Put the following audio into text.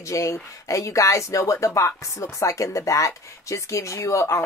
And you guys know what the box looks like in the back. Just gives you a